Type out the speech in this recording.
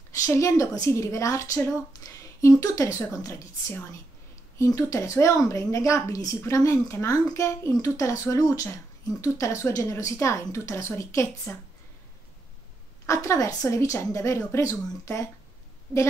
Scegliendo così di rivelarcelo in tutte le sue contraddizioni, in tutte le sue ombre, innegabili sicuramente, ma anche in tutta la sua luce, in tutta la sua generosità, in tutta la sua ricchezza, attraverso le vicende vere o presunte della